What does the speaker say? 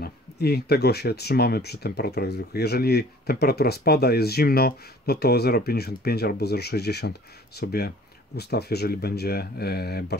I tego się trzymamy przy temperaturach zwykłych. Jeżeli temperatura spada, jest zimno, no to 0,55 albo 0,60 sobie ustaw, jeżeli będzie bardzo.